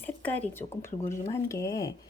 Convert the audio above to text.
색깔이 조금 불그름한 게.